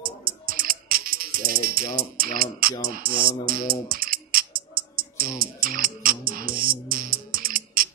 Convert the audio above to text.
Said jump, jump, jump, one and one. Jump, jump, jump, one and one.